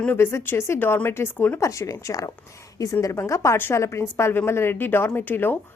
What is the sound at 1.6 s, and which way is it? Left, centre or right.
A woman's voice, left.